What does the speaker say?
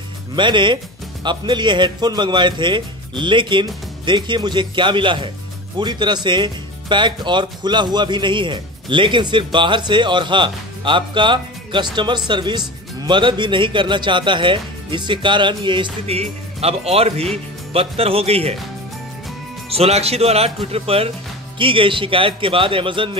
मैंने अपने लिए हेडफोन मंगवाए थे, लेकिन देखिए मुझे क्या मिला है। पूरी तरह से पैक्ड और खुला हुआ भी नहीं है, लेकिन सिर्फ बाहर से। और हाँ, आपका कस्टमर सर्विस मदद भी नहीं करना चाहता है। इसके कारण ये स्थिति अब और भी बदतर हो गई है। सोनाक्षी द्वारा ट्विटर पर की गई शिकायत के बाद अमेजन।